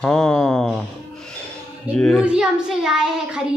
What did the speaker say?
हाँ, ये म्यूजियम से लाए हैं खरीद।